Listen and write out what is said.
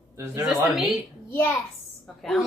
Is there a lot of meat? Yes. Okay.